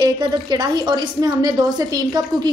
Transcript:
एक अदद कढ़ाई और इसमें हमने 2 से 3 कप कुकिंग।